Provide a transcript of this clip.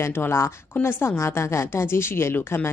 ဒေါ်လာ85သန်းခန့်တန်ကြေးရှိတယ်လို့ခန့်မှန်း